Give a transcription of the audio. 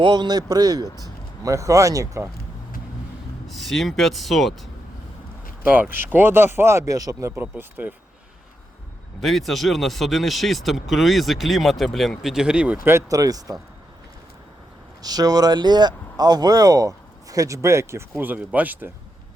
Повний привід. Механіка. 7500. Так, Шкода Фабія, щоб не пропустив. Дивіться, жирно, з 1,6, там круїзи, клімати, блін, підігріви, 5300. Chevrolet Aveo в хетчбекі в кузові, бачите?